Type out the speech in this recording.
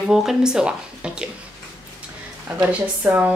Cadê meu celular? Aqui. Agora já são